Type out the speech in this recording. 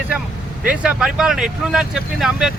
దేశ పరిపాలన ఎట్లుందని చెప్పింది అంబేద్కర్.